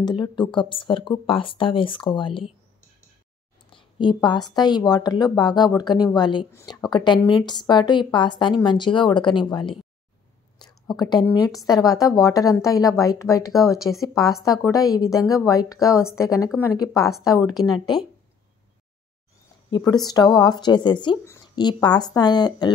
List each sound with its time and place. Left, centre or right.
0.0 s speech: centre
3.7 s a woman's voice: centre
10.9 s a woman's voice: centre
19.7 s a woman's voice: centre